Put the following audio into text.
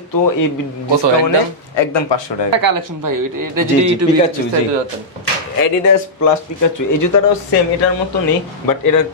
তো এই ডিসকাউন্টে একদম 500 টাকা। কালেকশন ভাই, এটা যদি একটু বিস্তারিত জানতেন। অ্যাডিডাস প্লাস পিকাচু, এই জুতাটাও সেম এটার মতনই, বাট এটা।